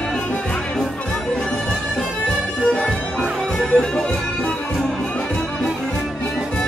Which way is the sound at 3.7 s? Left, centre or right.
Centre.